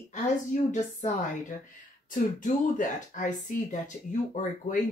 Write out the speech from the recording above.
As you decide to do that, I see that you are going